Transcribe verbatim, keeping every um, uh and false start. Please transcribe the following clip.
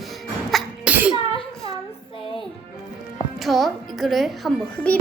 안 세. 저 이거를 한번 흡입.